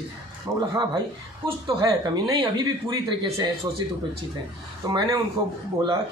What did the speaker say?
मैं बोला हाँ भाई कुछ तो है कमी, नहीं अभी भी पूरी तरीके से शोषित उपेक्षित हैं। तो मैंने उनको बोला।